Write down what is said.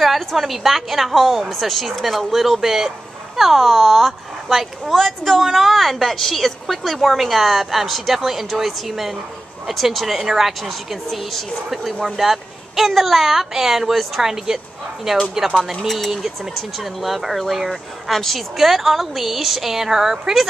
I just want to be back in a home. So she's been a little bit, aw, like what's going on? But she is quickly warming up. She definitely enjoys human attention and interaction. As you can see, she's quickly warmed up in the lap and was trying to get up on the knee and get some attention and love earlier. She's good on a leash, and her previous